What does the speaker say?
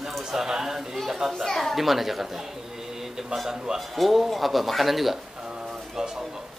Usahanya di Jakarta. Di mana Jakarta? Di Jembatan 2. Oh, apa? Makanan juga? Jual soto.